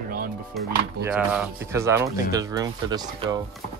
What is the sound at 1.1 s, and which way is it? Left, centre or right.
Speech, centre.